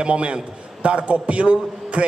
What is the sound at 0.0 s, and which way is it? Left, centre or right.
A man's voice, right.